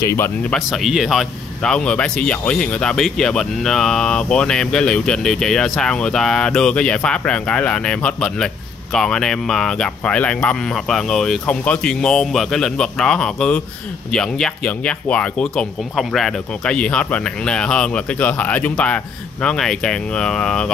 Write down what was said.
Trị bệnh bác sĩ vậy thôi. Đó, người bác sĩ giỏi thì người ta biết về bệnh của anh em, cái liệu trình điều trị ra sao, người ta đưa cái giải pháp ra một cái là anh em hết bệnh liền. Còn anh em mà gặp phải lang băm hoặc là người không có chuyên môn về cái lĩnh vực đó, họ cứ dẫn dắt hoài, cuối cùng cũng không ra được một cái gì hết, và nặng nề hơn là cái cơ thể chúng ta nó ngày càng.